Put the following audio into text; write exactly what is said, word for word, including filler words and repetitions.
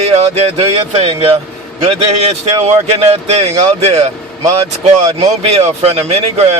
Out there, do your thing there. Good to hear you still working that thing out there. Mod Squad Mobile from the mini grab.